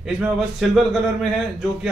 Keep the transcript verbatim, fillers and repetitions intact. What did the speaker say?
इसमें बस silver colour में है जो कि।